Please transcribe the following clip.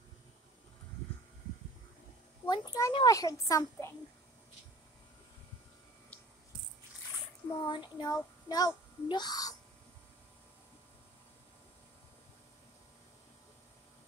One thing I know, I heard something. Come on, no, no, no.